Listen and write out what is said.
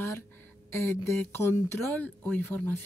De control o información.